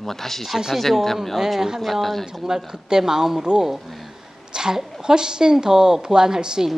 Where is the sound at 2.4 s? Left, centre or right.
Centre.